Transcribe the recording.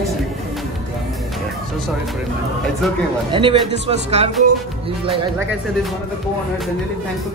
So sorry for him, man. It's okay, man. Anyway, this was Cargo. He's like I said, he's one of the co-owners, and really thankful.